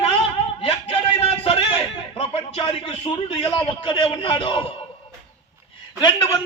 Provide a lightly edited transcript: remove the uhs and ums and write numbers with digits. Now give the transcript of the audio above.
ఎక్కడైనా సరే ప్రపంచానికి సూర్యుడు ఎలా ఒక్కడే ఉన్నాడు. 200.